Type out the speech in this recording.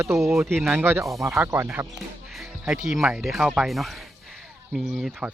ประตูทีมนั้นก็จะออกมาพักก่อนนะครับ ให้ทีมใหม่ได้เข้าไปเนาะ มีถอด